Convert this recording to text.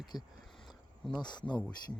У нас на осінь.